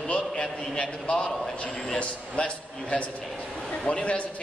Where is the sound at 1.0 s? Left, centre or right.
Left.